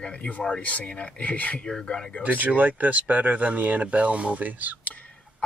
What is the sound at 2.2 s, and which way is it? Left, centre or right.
Speech, right.